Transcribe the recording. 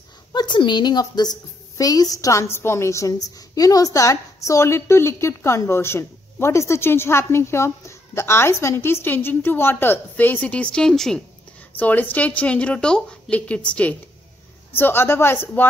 What's the meaning of this phase transformations? You know that solid to liquid conversion. What is the change happening here? The ice, when it is changing to water, phase it is changing. Solid state changed to liquid state. So otherwise,